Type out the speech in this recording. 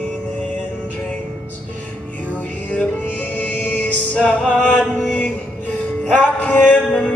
In dreams, you here beside me. I can't.